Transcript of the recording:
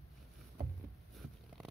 (no speech)